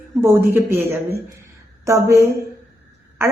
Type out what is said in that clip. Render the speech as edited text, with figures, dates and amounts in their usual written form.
বৌদিকে পেয়ে যাবে। তবে। আর।